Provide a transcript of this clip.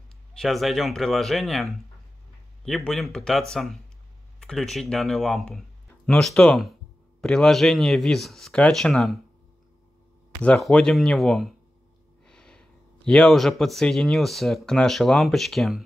Сейчас зайдем в приложение и будем пытаться включить данную лампу. Ну что, приложение Wiz скачано. Заходим в него. Я уже подсоединился к нашей лампочке.